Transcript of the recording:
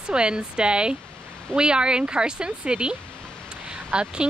Wednesday. We are in Carson City, up King.